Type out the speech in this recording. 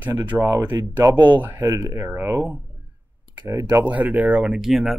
Tend to draw with a double-headed arrow. Okay, double-headed arrow, and again, that